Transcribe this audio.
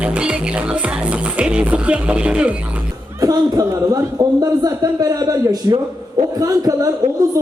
En iyi zıplayanları görüyoruz. Kankalar var. Onlar zaten beraber yaşıyor. O kankalar omuz